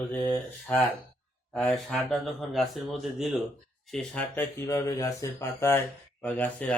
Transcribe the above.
যে সারটা যখন গাছের মধ্যে দিল, সেই সারটা কিভাবে গাছের পাতায় বা গাছের।